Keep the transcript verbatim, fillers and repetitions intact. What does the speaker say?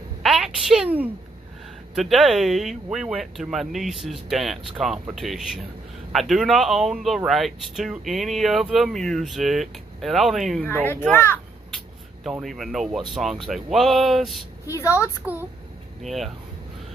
Action! Today, we went to my niece's dance competition. I do not own the rights to any of the music, and I don't even know Not a what drop. Don't even know what songs they was. He's old school. Yeah.